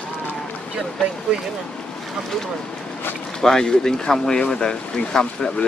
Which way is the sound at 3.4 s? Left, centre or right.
Centre.